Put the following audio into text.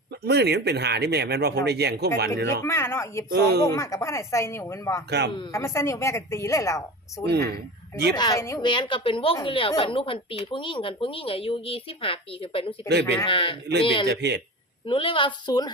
มือนี่มันเป็นหาที่แม่แม่นว่าผมได้แย่งความหวันอยู่เนาะ หยิบมาเนาะหยิบสองวงมากับบ่ทันได้ใส่นิ้วแม่นบ่ ครับ ถ้ามันใส่นิ้วแม่ก็ตีเลยแล้ว05 หยิบ ใส่นิ้ว แหวนก็เป็นวงอยู่แล้ว เออ บัดหนูพันตีผู้หญิงกันผู้หญิงอายุ25ปีขึ้นไปหนูสิ เลยเป็น ห้า เลยเป็นเจเพศ หนูเลยว่า